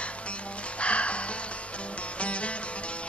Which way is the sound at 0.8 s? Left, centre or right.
Left.